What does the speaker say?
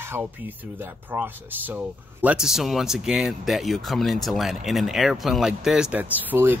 Help you through that process. So let's assume once again that you're coming into land in an airplane like this that's fully